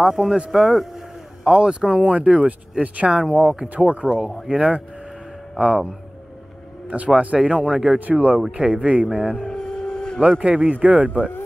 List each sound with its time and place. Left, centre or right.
0.0 s speech: centre
1.5 s speech: centre
3.4 s speech: right
4.1 s speech: centre; by 5.9 s right
7.2 s speech: right
8.0 s speech: right
9.3 s a sound: centre
10.4 s speech: right